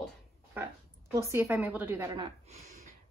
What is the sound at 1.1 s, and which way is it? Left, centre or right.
A woman's voice, centre.